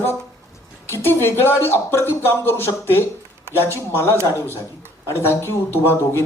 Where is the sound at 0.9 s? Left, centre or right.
Left.